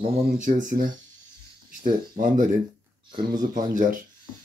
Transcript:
Mamanın içerisine işte mandalin, kırmızı pancar,